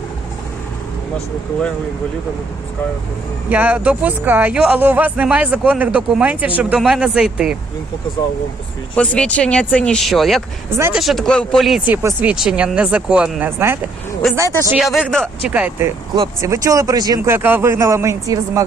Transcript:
Нашого колегу інваліда не допускаєте. Я допускаю, але у вас немає законних документів, щоб до мене зайти. Він показав вам посвідчення. Посвідчення — це ніщо. Як знаєте, що таке у поліції посвідчення незаконне? Знаєте? Ви знаєте, що я вигнала. Чекайте, хлопці, ви чули про жінку, яка вигнала ментів з